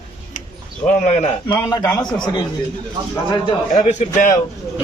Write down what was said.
গরম লাগে না? মামা না ঘামাচ্ছে রে। এটা বিস্কুট দাও।